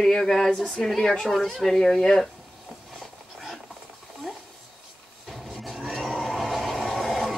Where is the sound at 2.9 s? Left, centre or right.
Centre.